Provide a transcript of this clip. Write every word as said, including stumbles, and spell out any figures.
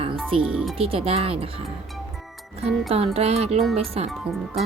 างสีที่จะได้นะคะ ขั้นตอนแรกลุงไปสระผมก็